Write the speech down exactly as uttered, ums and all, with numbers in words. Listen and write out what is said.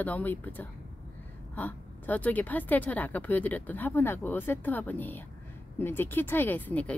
너무 이쁘죠? 아, 저쪽에 파스텔 철 아까 보여드렸던 화분하고 세트 화분이에요. 근데 이제 키 차이가 있으니까.